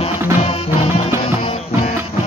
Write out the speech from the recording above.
No, but that's so bad.